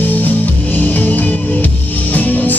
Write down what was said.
(no speech)